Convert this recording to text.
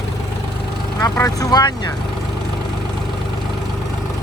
Напрацювання.